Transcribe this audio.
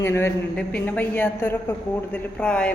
ഇങ്ങനെ വരുന്നുണ്ട്. പിന്നെ വയ്യാത്തവരൊക്കെ കൂടുതൽ പ്രായം.